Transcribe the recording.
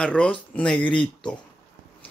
Arroz negrito.